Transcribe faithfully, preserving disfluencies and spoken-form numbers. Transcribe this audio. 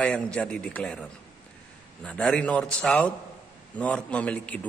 Yang jadi declarer. Nah, dari north south, north memiliki.